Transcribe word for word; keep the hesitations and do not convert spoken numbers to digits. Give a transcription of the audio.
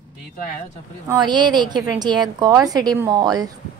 और ये देखिए फ्रेंड्स, ये है गौर सिटी मॉल।